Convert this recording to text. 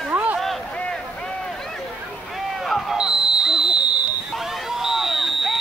What?